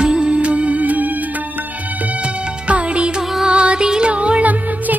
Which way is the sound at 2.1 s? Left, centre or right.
Right.